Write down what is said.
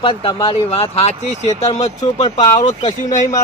પણ તમારી વાત સાચી, ખેતરમાં જ છું, પણ પાવરો જ કશું નહીં. મારા.